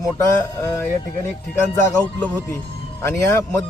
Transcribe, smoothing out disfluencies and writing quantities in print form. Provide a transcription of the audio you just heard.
मोठा या ठिकाणी एक ठिकाण जागा उपलब्ध होती आणि या मध्य.